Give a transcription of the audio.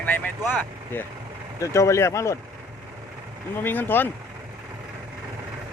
ไรไหมตัว เดี๋ยวเจ้าไปเรียกมาโลด มันบ่มีเงินทอน